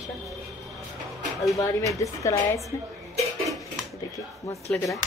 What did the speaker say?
अलमारी में एडजस्ट कराया है इसमें, देखिए मस्त लग रहा है।